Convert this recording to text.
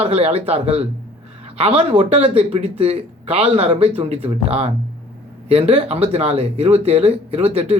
அழைத்தார்கள். அவன் ஒட்டகத்தை பிடித்து கால் நரம்பை துண்டித்து விட்டான் என்று 54 27 28.